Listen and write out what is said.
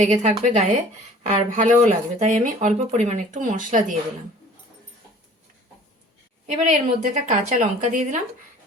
লেগে থাকবে গায়ে আর ভালোও লাগবে, তাই আমি অল্প পরিমাণে একটু মশলা দিয়ে দিলাম। এবারে এর মধ্যে একটা কাঁচা লঙ্কা দিয়ে দিলাম।